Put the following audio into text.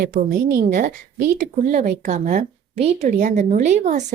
எப்போவுமே நீங்கள் வீட்டுக்குள்ளே வைக்காம வீட்டுடைய அந்த நுழைவாசல்.